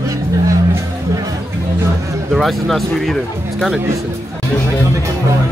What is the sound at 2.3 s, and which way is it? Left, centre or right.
Speech, centre.